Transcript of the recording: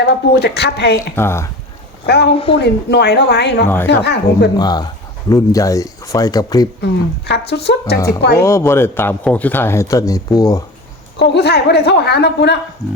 ว่าปูจะคัดให้ แต่ว่าของปูนี่หน่อยเนาะไว้เนาะ หน่อยครับ แนวทางของเพิ่น ผมรุ่นใหญ่ไฟกระพริบ คัดสุดๆจังสิปล่อย โอ้บ่ได้ตามโค้งสุดท้ายให้ต้นนี้ปู ของผู้ไทยบ่ได้โทรหาเนาะปูเนาะ